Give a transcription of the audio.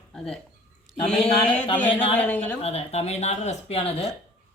അതെ. തമിഴ്നാട് ഏത് ഇല വേണമെങ്കിലും. അതെ, തമിഴ്നാട് റെസിപ്പിയാണിത്.